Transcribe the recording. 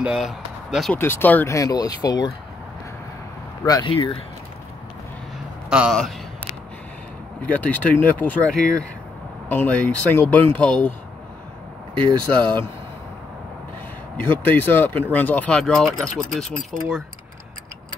And that's what this third handle is for right here. You got these two nipples right here on a single boom pole. Is you hook these up and it runs off hydraulic. That's what this one's for.